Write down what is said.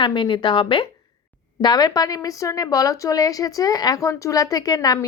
নামিয়ে নিতে হবে। ডাবের পানির মিশ্রণে বলক চলে এসেছে। এখন চুলা থেকে নামিয়ে।